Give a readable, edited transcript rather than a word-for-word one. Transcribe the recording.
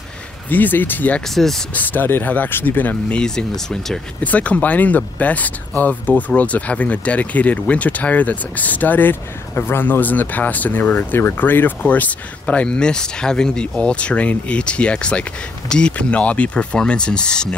These ATXs studded have actually been amazing this winter. It's like combining the best of both worlds of having a dedicated winter tire that's like studded. I've run those in the past and they were great, of course, but I missed having the all-terrain ATX like deep knobby performance in snow.